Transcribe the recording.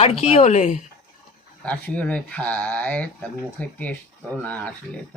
আর কি হলে? কাশি হলে খায়, তা মুখে টেস্ট তো না আসলে।